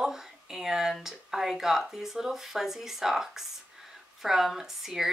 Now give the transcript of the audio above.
And I got these little fuzzy socks from Sears.